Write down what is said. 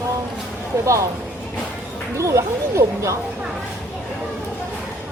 대박. 이거 왜 한국에 없냐?